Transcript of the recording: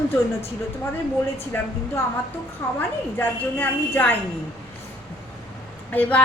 নেমন্তন্ন ছিল, তোমাদের বলেছিলাম, কিন্তু আমার তো খাওয়া নেই, যার জন্য আমি যাইনি। এবার।